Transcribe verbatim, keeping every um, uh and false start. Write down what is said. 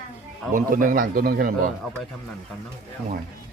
บนตัวหนึ่งล่างตัวหนึ่งแค่นั้นบ่ เออเอาไปทำนั่นกันเนาะ ห่วย